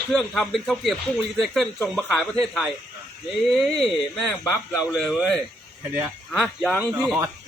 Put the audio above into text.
เครื่องทำเป็นข้าวเกรียบกุ้งรีไซเคิลส่งมาขายประเทศไทย นี่แม่งบัฟเราเลยเว้ย แค่เนี้ย ฮะยังที่